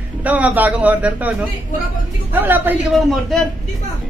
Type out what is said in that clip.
Ito mga bagong order to, no? Hindi, wala pa, hindi ko Ah, wala pa, hindi ka pa umorder. Hindi pa.